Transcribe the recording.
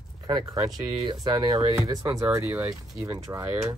Kind of crunchy sounding already. This one's already like even drier.